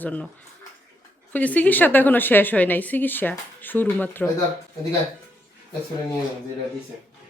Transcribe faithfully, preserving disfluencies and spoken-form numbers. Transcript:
জন্য। চিকিৎসা তো এখনো শেষ হয় নাই, চিকিৎসা শুরু মাত্র। এই ধর, এদিকে আয়। স্প্রে নিয়ে নে, যেটা দিছে।